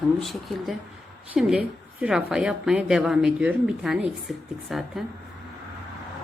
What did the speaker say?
Bu şekilde. Şimdi zürafa yapmaya devam ediyorum. Bir tane eksilttik zaten.